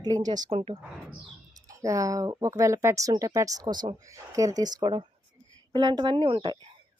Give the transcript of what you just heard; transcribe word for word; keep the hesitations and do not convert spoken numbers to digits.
Clean చేసుకుంటూ, ఒకవేళ pets ఉంటే పెట్స్ కోసం కేర్ తీసుకోవడం, ఇలాంటివన్నీ ఉంటాయి.